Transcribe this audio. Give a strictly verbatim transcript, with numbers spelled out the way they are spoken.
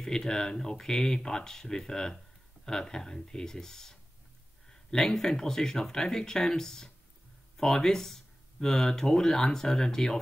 It an OK, but with a, a parenthesis. Length and position of traffic jams. For this, the total uncertainty of